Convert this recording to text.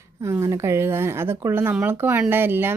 അങ്ങനെ കഴുകാൻ, അതൊക്കെ ഉള്ള നമ്മൾക്ക് വേണ്ട എല്ലാം.